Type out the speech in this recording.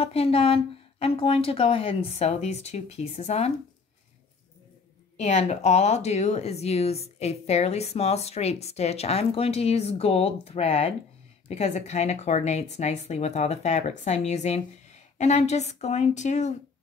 Pinned on, I'm going to go ahead and sew these two pieces on. And all I'll do is use a fairly small straight stitch. I'm going to use gold thread because it kind of coordinates nicely with all the fabrics I'm using. And I'm just going to